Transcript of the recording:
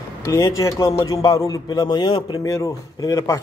Cliente reclama de um barulho pela manhã, primeira parte.